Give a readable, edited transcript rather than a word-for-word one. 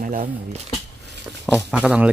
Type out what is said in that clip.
Máy lớn rồi. Ồ, ba cái toàn.